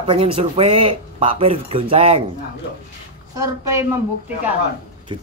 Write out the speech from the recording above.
Pengen survei Pak Pir gonceng. Survei membuktikan.